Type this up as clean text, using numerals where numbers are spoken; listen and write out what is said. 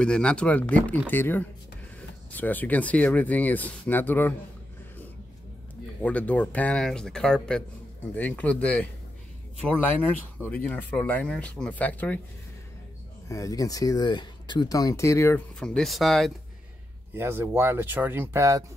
With the natural deep interior. So as you can see, everything is natural. All the door panels, the carpet, and they include the floor liners, the original floor liners from the factory. You can see the two-tone interior from this side. It has a wireless charging pad.